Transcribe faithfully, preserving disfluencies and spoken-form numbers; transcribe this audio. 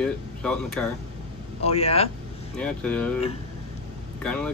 It, saw it in the car. Oh, yeah? Yeah, it's a kind of like.